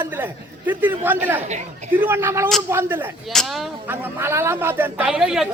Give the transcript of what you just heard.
போந்தில, திருத்தணி போந்தில, திருவண்ணாமலை கூட போந்தில. அந்த மலைலாம் பார்த்தேன். ஐயோ.